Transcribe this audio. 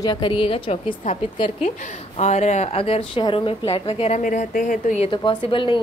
करिएगा चौकी स्थापित करके। और अगर शहरों में फ्लैट वगैरह में रहते हैं तो ये तो पॉसिबल नहीं।